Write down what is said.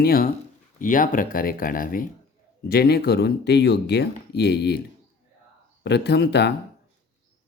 या प्रकारे काढावे जेणेकरून ते योग्य येईल. प्रथमतः.